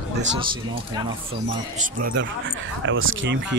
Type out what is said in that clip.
This is, you know, one of my brother. I was came here.